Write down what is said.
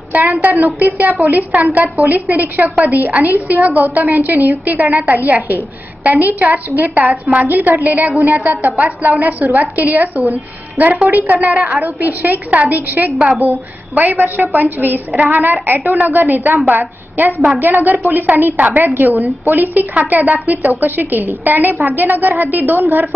त्यानंतर नुकतीच या पोलीस स्थानकात पोलीस निरीक्षकपदी अनिल सिंह गौतम यांची नियुक्ती करण्यात आली आहे. त्यांनी चार्ज घेताच मागील घडलेल्या गुन्ह्याचा तपास लावण्यास सुरुवात केली असून घरफोडी करणारा आरोपी शेख सादिक शेख बाबू, वय वर्ष 25, राहणार ॲटोनगर निजामाबाद यास भाग्यनगर पोलिसांनी ताब्यात घेऊन पोलिसी खाक्या दाखवीत चौकशी केली. त्याने भाग्यनगर हद्दीत दोन घरफोडी.